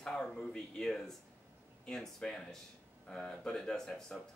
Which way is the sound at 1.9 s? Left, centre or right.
Centre.